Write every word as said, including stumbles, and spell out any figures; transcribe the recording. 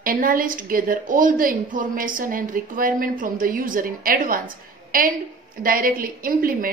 Analyst gather all the information and requirement from the user in advance and directly implement.